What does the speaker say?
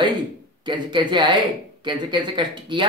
भाई, कैसे कैसे आए, कैसे कैसे कष्ट किया।